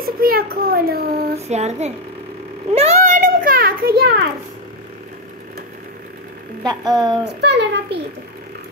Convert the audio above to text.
Să pui acolo. Se arde? Nu, nu mânca, că i-ars. Da. Spală rapid.